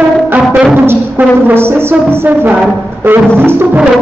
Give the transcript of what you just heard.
A ponto de que quando você se observar ou visto por